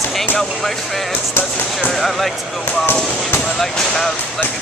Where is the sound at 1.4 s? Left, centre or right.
Left.